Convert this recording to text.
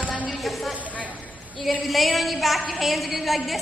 Done doing your stunt? All right. You're gonna be laying on your back. Your hands are gonna be like this.